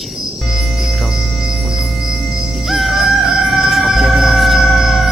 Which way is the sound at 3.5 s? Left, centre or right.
Centre.